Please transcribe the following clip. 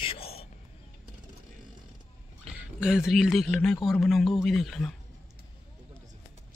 Guys reel देख लेना, एक और बनाऊंगा वो भी देख लेना।